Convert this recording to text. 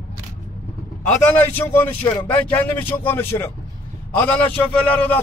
Adana için konuşuyorum. Ben kendim için konuşurum. Adana Şoförler Odası.